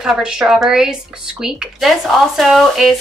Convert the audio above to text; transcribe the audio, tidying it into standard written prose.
Covered strawberries, squeak. This also is